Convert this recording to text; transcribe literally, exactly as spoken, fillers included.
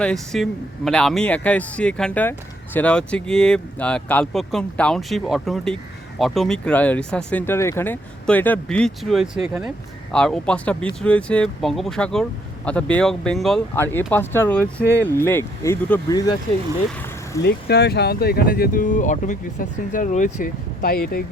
এসছি, মানে আমি একা এসেছি এখানটায়, সেটা হচ্ছে গিয়ে Kalpakkam township automatic atomic research সেন্টারে এখানে। তো এটা ব্রিজ রয়েছে এখানে, আর ও পাশটা বিচ রয়েছে বঙ্গোপসাগর অর্থাৎ বে অফ বেঙ্গল, আর এ পাশটা রয়েছে লেক। এই দুটো ব্রিজ আছে। এই লেক লেকটা সাধারণত এখানে যেহেতু atomic research centre রয়েছে, তাই এটা।